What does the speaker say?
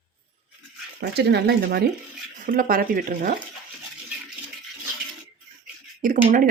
வச்சுட்டு நல்லா இந்த மாதிரி ஃபுல்லாக பரப்பி விட்டுருங்க. இதுக்கு முன்னாடி.